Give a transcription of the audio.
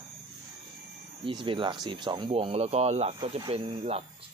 21 หลัก 42 บ่วง แล้วก็หลักก็จะเป็นหลัก